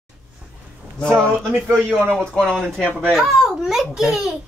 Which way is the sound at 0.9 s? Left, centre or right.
Centre.